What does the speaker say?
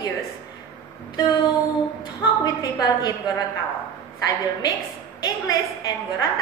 Use to talk with people in Gorontalo. So I will mix English and Gorontalo.